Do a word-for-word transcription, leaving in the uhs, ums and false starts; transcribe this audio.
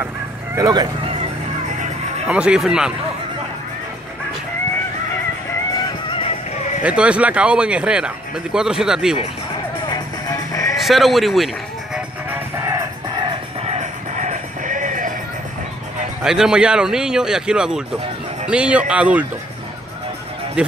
¿Qué es lo que es? Vamos a seguir filmando. Esto es La Caoba en Herrera, veinticuatro siete activo. Cero wiri wiri. Ahí tenemos ya a los niños y aquí los adultos. Niños, adultos.